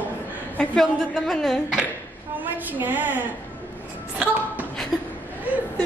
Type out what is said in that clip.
I filmed it naman eh. How much nga? Stop!